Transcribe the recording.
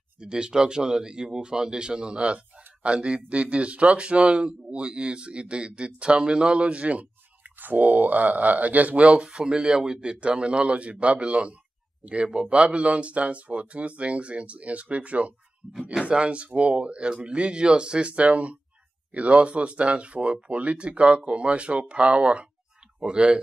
The destruction of the evil foundation on earth. And the destruction is the terminology for, I guess we're all familiar with the terminology Babylon. Okay, but Babylon stands for two things in Scripture. It stands for a religious system. It also stands for a political, commercial power. Okay,